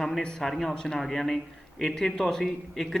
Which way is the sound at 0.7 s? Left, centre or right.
Centre.